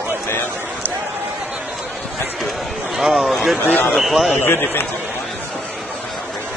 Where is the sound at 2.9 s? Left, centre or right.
Centre.